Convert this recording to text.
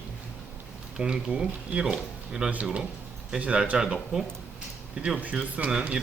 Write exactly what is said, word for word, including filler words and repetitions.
공구 일오 이런 식으로 대시 날짜를 넣고 DTO views는.